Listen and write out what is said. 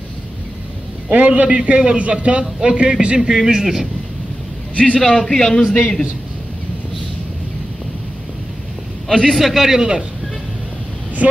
Orada bir köy var uzakta. O köy bizim köyümüzdür. Cizre halkı yalnız değildir. Aziz Sakaryalılar.